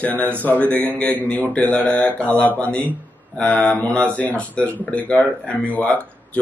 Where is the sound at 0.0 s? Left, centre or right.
Left.